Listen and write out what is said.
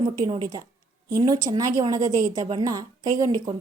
ಮುಟ್ಟಿ ನೋಡಿದ. ಇನ್ನೂ ಚೆನ್ನಾಗಿ ಒಣಗದೇ ಇದ್ದ ಬಣ್ಣ ಕೈಗಂಟಿಕೊಂಡಿತು.